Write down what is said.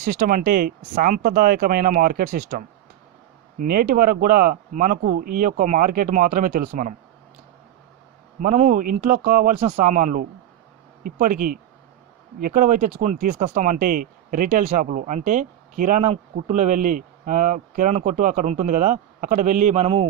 System అంటే సాంప్రదాయకమైన market system. నేటి వరకు కూడా మనకు ఈ యొక్క మార్కెట్ మాత్రమే తెలుసు. మనము ఇంట్లో కావాల్సిన సామాన్లు ఇప్పటికీ ఎక్కడ పోయి తెచ్చుకుని తీసుకొస్తామంటే రీటైల్ షాపులు, అంటే కిరాణా కొట్టులో వెళ్ళి, కిరాణా కొట్టు అక్కడ ఉంటుంది కదా, అక్కడ వెళ్ళి మనము.